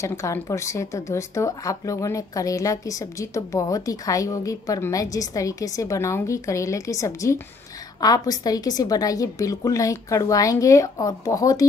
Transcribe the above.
कानपुर से। तो दोस्तों, आप लोगों ने करेला की सब्ज़ी तो बहुत ही खाई होगी, पर मैं जिस तरीके से बनाऊंगी करेले की सब्ज़ी, आप उस तरीके से बनाइए, बिल्कुल नहीं कड़वाएंगे और बहुत ही।